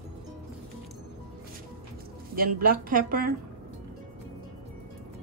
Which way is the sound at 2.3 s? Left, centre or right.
Right.